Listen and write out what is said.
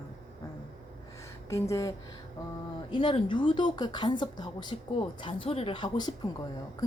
그 이제 이날은 유독 그 간섭도 하고 싶고 잔소리를 하고 싶은 거예요.